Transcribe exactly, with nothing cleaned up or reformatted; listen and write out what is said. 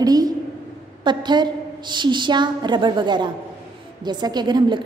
लकड़ी, पत्थर, शीशा, रबड़ वगैरह। जैसा कि अगर हम लकड़ी।